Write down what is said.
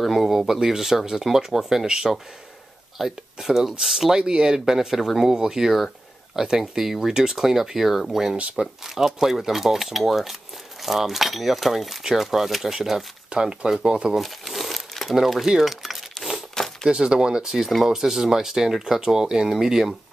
Removal, but leaves a surface that's much more finished. So for the slightly added benefit of removal here, I think the reduced cleanup here wins, but I'll play with them both some more. In the upcoming chair project, I should have time to play with both of them. And then over here, this is the one that sees the most. This is my standard Kutzall in the medium.